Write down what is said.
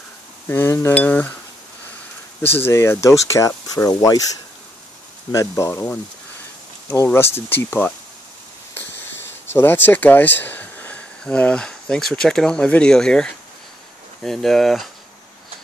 And this is a dose cap for a Wyeth med bottle and an old rusted teapot. So that's it, guys. Thanks for checking out my video here. And